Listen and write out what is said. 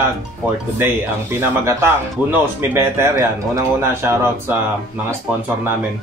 For today, ang pinamagatang Who Knows Me Better yan. Unang-una, shoutout sa mga sponsor namin.